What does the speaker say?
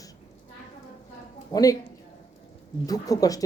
অনেক দুঃখ কষ্টে।